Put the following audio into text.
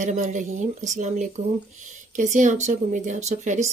रहीम। अस्सलाम वालेकुम। कैसे हैं आप सब? उम्मीद है आप सब खैरियत।